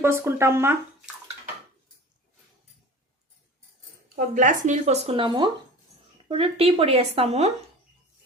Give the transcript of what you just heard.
పోసుకుంటామమ్మా. ఒక గ్లాస్ నీళ్ళు పోసుకున్నాము. ఇప్పుడు టీ పొడి వేస్తాము.